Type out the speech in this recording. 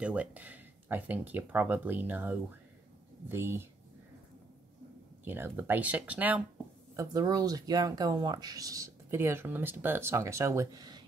Do it. I think you probably know the, you know, the basics now of the rules. If you haven't, go and watch the videos from the Mr. Burt Saga. So we're